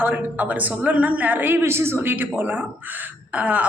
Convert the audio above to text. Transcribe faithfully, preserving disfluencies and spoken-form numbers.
அவர் அவர் சொல்லணும்னா நிறைய விஷயம் சொல்லிட்டு போகலாம்.